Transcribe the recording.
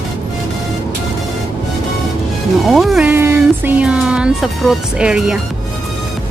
Mga orange, ayan, sa fruits area.